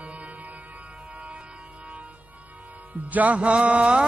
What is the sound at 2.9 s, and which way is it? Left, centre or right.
Music, right.